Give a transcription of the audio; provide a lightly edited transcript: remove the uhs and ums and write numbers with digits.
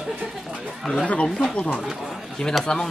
냄새가 엄청 고소한데? 김에다 싸먹는.